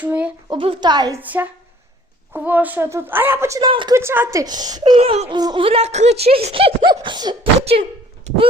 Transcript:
Чує, обертається. Говорить, що тут. А я починала кричати. Вона кричить. Потім.